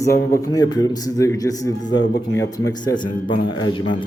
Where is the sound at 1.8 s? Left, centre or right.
Left.